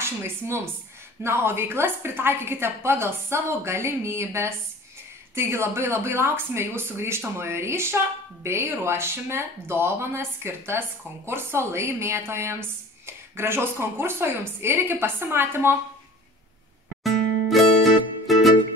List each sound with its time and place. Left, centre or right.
0.0 s a woman's voice: right
17.0 s music: centre